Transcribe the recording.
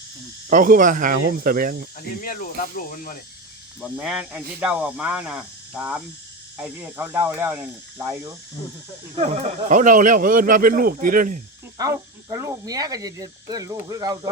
เอาคือว่าหาห่มสะแบง อันนี้เมียลูกรับลูกมันมาเนี่ย บ่แม่นอันที่เด้าออกมาน่ะสามไอ้ที่เขาเด้าแล้วนั่นหลายอยู่ เขาเดาแล้วก็เอิ้นว่าเป็นลูกติเด้อนี่ เอ้าก็ลูกเมียก็จะเอิ้นลูกคือเขาตัว